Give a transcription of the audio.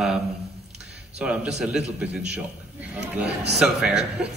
Sorry, I'm just a little bit in shock. So fair.